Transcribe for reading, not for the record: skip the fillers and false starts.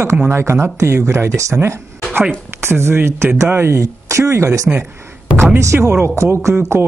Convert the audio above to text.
くもないかなっていうぐらいでしたね。はい、続いて第9位がですね、上士幌航空公